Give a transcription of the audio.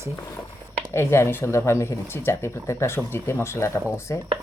এই যে আমি সুন্দরভাবে মেখে নিচ্ছি যাতে প্রত্যেকটা সবজিতে মশলাটা পৌঁছে।